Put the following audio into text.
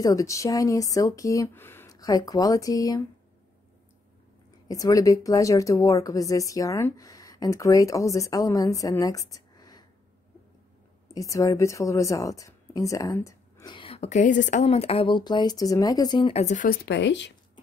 Little bit shiny, silky, high quality. It's really big pleasure to work with this yarn and create all these elements, and next it's very beautiful result in the end. Okay, this element I will place to the magazine at the first page.